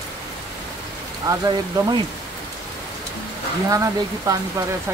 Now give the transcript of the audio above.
आज एकदमै बिहानदेखि पानी परेको।